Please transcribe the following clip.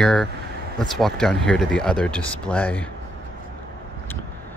Here, let's walk down here to the other display.